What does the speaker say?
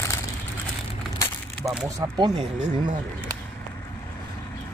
Vamos a ponerle de una vez.